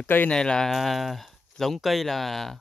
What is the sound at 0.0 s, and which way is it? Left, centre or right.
Speech, left.